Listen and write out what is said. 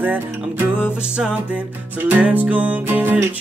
That I'm good for something, so let's go and give it a